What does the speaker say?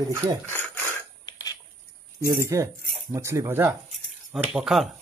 ये देखिए मछली भजा और पखाल।